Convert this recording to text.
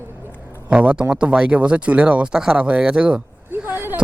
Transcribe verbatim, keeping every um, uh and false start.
বাবা, তোমার তো বাইকে বসে চুলের অবস্থা খারাপ হয়ে গেছে গো। কি করা যাবে?